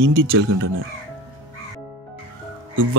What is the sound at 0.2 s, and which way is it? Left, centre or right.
Speech, right.